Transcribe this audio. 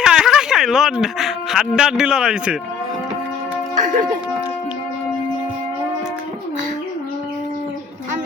High high, লড় হাড্ডা Haddi লড়াইছে।